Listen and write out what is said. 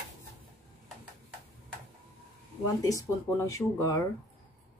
1 teaspoon po ng sugar.